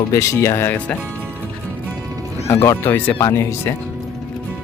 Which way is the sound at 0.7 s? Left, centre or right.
Left.